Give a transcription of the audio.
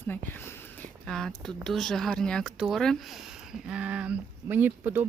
Тут дуже гарні актори. Мені подобається.